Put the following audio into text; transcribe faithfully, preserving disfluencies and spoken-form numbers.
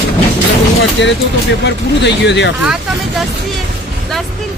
મતલબ હું અત્યારે તો તો પેપર પૂરું થઈ ગયું છે આપણું. હા, તમે દસથી દસથી.